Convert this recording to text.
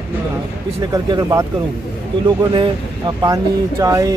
पिछले कल की अगर बात करूं तो लोगों ने पानी, चाय।